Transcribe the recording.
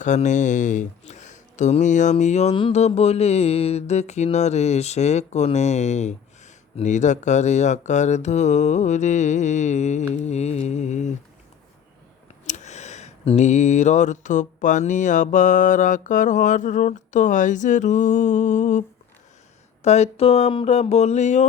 খানে, তুমি আমি অন্ধ বলে দেখি না রে সে কোণে, নিরাকারে আকার ধরে। নিরর্থ পানি আবার আকার হওয়ার অর্থ হয় যে রূপ, তাই তো আমরা বলি।